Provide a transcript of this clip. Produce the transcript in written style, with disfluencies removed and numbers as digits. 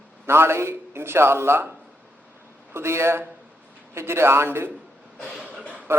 நாளை இன்ஷா அல்லாஹ் புதிய ஹிஜ்ரி ஆண்டு.